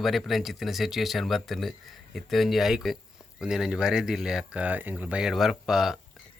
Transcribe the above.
ಬರೆಪಿನಂಚಿತ್ತಿನ situation ಬತ್ತುಂಡು. ಇತ್ತೆ ಒಂಜಿ hike ಒಂದೇನೊಂಜಿ ಬರೆದಿಲ್ಲ ಅಕ್ಕ, ಎಂಕ್ಲು ಬಯ್ಯಡ್ ಬರ್ಪ.